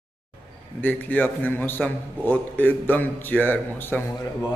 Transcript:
देख लिया आपने मौसम, बहुत एकदम जहर मौसम हो रहा है।